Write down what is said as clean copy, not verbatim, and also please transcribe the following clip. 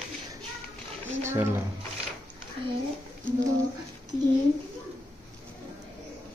चलो. 1, 2, 3.